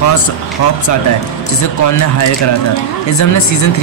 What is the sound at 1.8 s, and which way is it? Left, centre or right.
Speech, left.